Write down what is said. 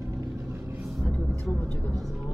나도 여기 들어본 적이 없어서.